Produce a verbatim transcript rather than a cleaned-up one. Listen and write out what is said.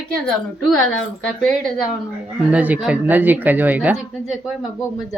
ક્યાં જવાનું? ટુવા જવાનું કા પેડે જવાનું. નજીક જ નજીક જ હોય કા? નજીક નજીક હોયમાં બહુ મજા.